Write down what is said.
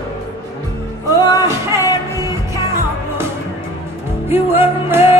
Oh, I had me a cowboy. He wasn't.